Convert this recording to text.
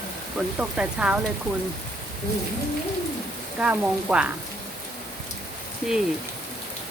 ฝนตกแต่เช้าเลยคุณ9 โมงกว่า ที่